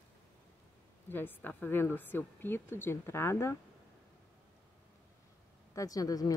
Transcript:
Já está fazendo o seu pito de entrada. Tadinha das minhas.